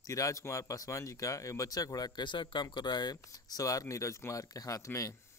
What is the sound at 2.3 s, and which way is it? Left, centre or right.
Speech, left.